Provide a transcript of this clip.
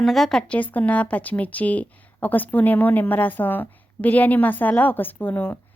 సన్నగా కట్ చేసుకున్న పచ్చిమిర్చి, ఒక స్పూన్ ఏమో నిమ్మరసం, బిర్యానీ మసాలా ఒక స్పూను.